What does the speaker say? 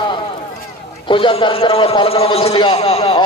పూజా కార్యక్రమంలో పాల్గొనవలసిందిగా.